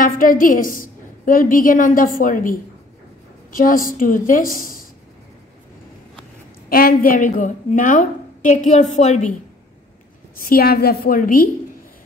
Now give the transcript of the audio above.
After this, we'll begin on the 4B. Just do this. And there we go. Now take your 4B. See, I have the 4B.